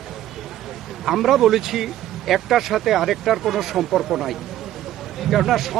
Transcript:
আমরা বলেছি একটার সাথে আরেকটার কোনো সম্পর্ক নাই, কেননা।